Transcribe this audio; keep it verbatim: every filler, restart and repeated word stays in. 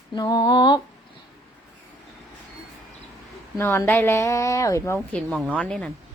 นก นอนได้แล้ว เห็นว่าถิ่นหมองนอนนี่นั่น